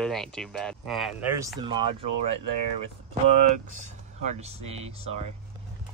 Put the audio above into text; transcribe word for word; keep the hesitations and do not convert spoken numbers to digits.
It ain't too bad. And there's the module right there with the plugs. Hard to see, sorry.